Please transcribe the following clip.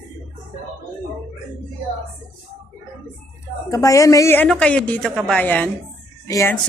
Kabayan, may ano kayo dito, kabayan? Ayan.